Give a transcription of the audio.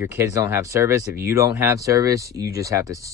Your kids don't have service. If you don't have service, you just have to